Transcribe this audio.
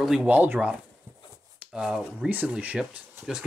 Early Waldrop, recently shipped. Just